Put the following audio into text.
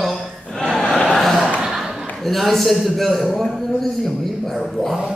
And I said to Billy, what does he mean by raw?